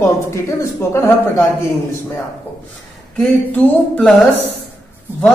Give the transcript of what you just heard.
Competitive, spoken, हर प्रकार की English में आपको कि 2 + 1।